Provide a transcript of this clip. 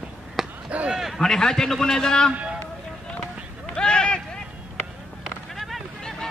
आणि हा चेंडू पुन्हा एकदा.